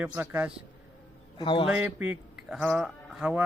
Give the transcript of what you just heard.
सूर्यप्रकाश, कुठलंही पीक हवा.